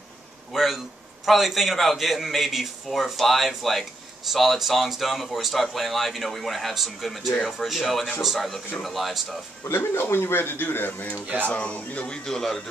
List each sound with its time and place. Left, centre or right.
0.5 s a man's voice: centre
9.7 s speech: left
12.3 s speech: centre